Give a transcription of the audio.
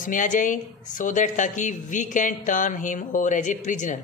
में आ जाए, सो that ताकि we can turn him over as a prisoner.